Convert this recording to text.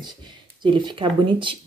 De ele ficar bonitinho.